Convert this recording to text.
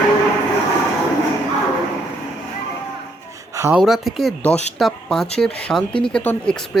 হাওড়া থেকে 10টা 5-এর শান্তিনিকেতন এক্সপ্রেস।